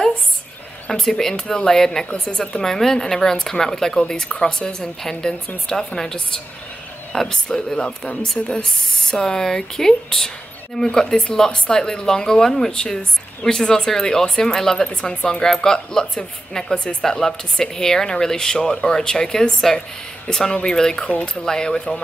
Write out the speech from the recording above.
I'm super into the layered necklaces at the moment, and everyone's come out with like all these crosses and pendants and stuff, and I just absolutely love them. So they're so cute. Then we've got this slightly longer one, which is also really awesome. I love that this one's longer. I've got lots of necklaces that love to sit here and are really short or are chokers, so this one will be really cool to layer with all my